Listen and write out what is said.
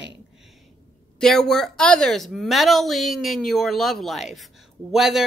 There were others meddling in your love life, whether